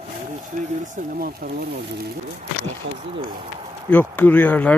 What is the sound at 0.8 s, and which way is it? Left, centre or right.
Speech, right.